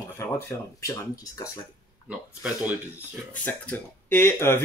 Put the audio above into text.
On n'a pas le droit de faire une pyramide qui se casse la gueule. Non, c'est pas la tour de Pise ici. Exactement. Et vu